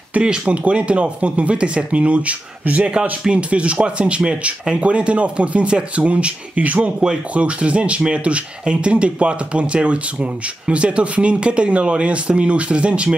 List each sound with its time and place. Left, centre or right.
0.2 s speech: right
7.0 s speech: centre